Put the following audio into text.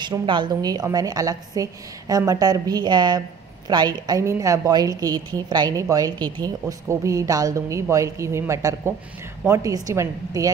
Mushroom डाल दूँगी और मैंने अलग से मटर भी fry I mean boil की थी, फ्राई नहीं बॉयल की थी, उसको भी डाल दूँगी। बॉयल की हुई मटर को बहुत टेस्टी बनती है।